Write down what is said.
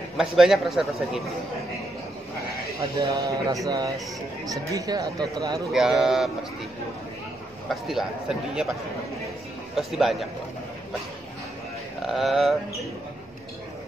Masih banyak perasaan-perasaan gitu. Ada rasa sedih kah atau terharu? Ya pasti, pastilah, sedihnya pasti, pasti banyak lah, pasti.